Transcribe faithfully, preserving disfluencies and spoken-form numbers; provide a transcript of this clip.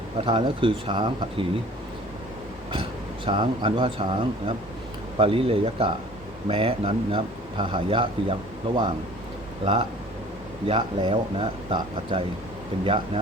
ประธานก็คือช้างหัตถี ช้างอันว่าช้างนะครับ ปริเลยกะแม้นั้นนะครับทหายะคือยังระหว่าง ละ ยะแล้วนะตะปัจจัยเป็นยะนะ